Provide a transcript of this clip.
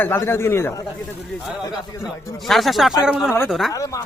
বালতিটার দিকে নিয়ে যাও। 750 800 গ্রাম ওজন হবে তো না?